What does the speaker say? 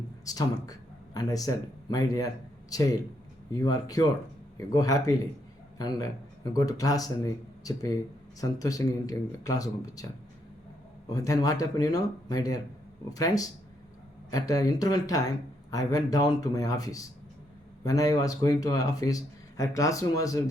Stomach. And I said, "My dear child, you are cured. You go happily and go to class" అని చెప్పి సంతోషంగా ఇంటి class పంపించాను. Then what happened, my dear friends, at interval time I went down to my office. When I was going to office, her classroom was